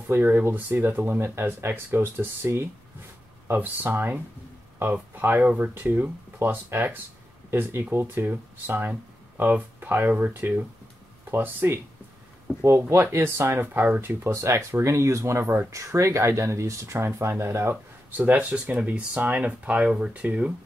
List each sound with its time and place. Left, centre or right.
0.1 s speech: right
1.2 s speech: right
8.3 s speech: right
12.6 s speech: right
18.1 s speech: right